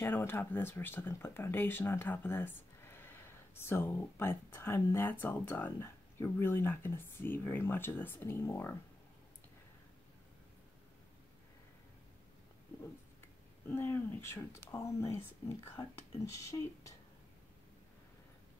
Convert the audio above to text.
Shadow on top of this. We're still going to put foundation on top of this. So by the time that's all done, you're really not going to see very much of this anymore. There, make sure it's all nice and cut and shaped.